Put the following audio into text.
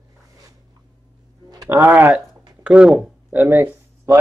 All right, cool. That makes